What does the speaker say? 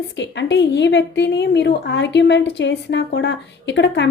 అంటే ఈ వ్యక్తిని మీరు ఆర్గ్యుమెంట్ చేసినా కూడా ఇక్కడ.